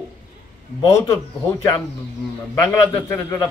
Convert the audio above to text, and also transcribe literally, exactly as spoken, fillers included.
ବହୁତ ହେଉଛି ବାଂଲାଦେଶରେ ଯେଉଁଟା।